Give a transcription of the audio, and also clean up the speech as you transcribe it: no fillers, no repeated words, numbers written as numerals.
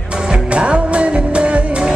How many nights?